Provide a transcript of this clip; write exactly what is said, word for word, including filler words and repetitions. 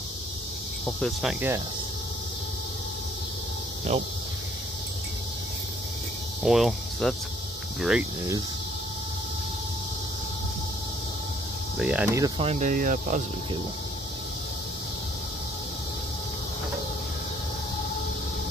Hopefully it's not gas. Nope. Oil. So that's great news. But yeah, I need to find a uh, positive cable.